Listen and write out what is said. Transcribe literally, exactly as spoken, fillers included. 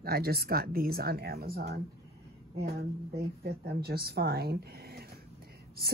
I just got these on Amazon and they fit them just fine.